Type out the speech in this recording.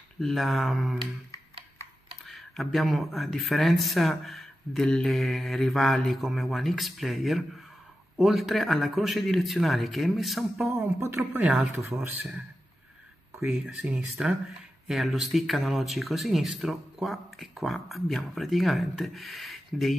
Abbiamo, a differenza delle rivali come OneXPlayer, oltre alla croce direzionale che è messa un po' troppo in alto forse, qui a sinistra, e allo stick analogico sinistro, qua e qua abbiamo praticamente dei